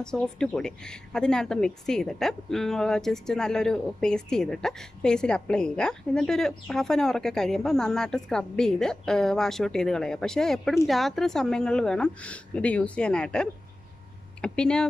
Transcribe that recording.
Soft പൊടി അതിനകത്ത് mix ചെയ്തിട്ട് ജസ്റ്റ് നല്ലൊരു പേസ്റ്റ് ചെയ്തിട്ട് ഫേസിൽ അപ്ലൈ ചെയ്യുക. എന്നിട്ടൊരു ഹാഫ് ആൻ അവറൊക്കെ കഴിയുമ്പോൾ നന്നായിട്ട് സ്ക്രബ് ചെയ്ത് വാഷ് ഔട്ട് ചെയ്ത് കളയുക. പക്ഷേ എപ്പോഴും രാത്രി സമയങ്ങളിൽ വേണം ഇത് യൂസ് ചെയ്യാനായിട്ട്. പിന്നെ